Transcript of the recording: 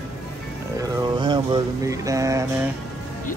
That old hamburger meat down there.